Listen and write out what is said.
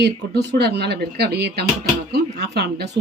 இருக்கட்டும், சூடாக இருக்கனால அப்படி இருக்குது. அப்படியே டம்பு டமாக்கும் ஆஃப் ஆகிட்டா.